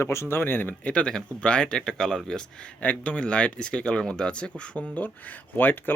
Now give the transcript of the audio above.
পছন্দ হবে নিয়ে নেবেন। এটা দেখেন খুব ব্রাইট একটা কালার ভিউয়ার্স, একদমই লাইট স্কাই কালারের মধ্যে আছে, খুব সুন্দর হোয়াইট কালার।